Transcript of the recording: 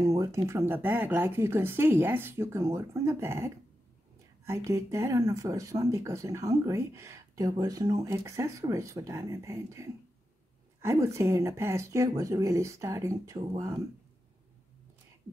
Working from the bag, like you can see, yes, you can work from the bag. I did that on the first one because in Hungary there was no accessories for diamond painting. I would say in the past year was really starting to